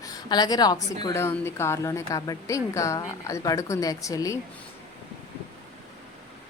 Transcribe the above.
అలాగే రాక్సీ కూడా ఉంది కార్లోనే కాబట్టి ఇంకా అది పడుకుంది యాక్చువల్లీ.